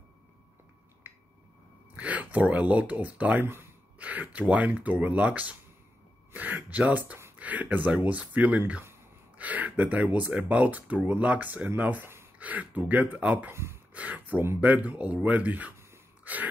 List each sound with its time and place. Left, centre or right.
1.0 s finger snapping: right
2.0 s speech: right
13.5 s speech: right
13.9 s a sound: right
14.6 s speech: right
16.3 s a sound: right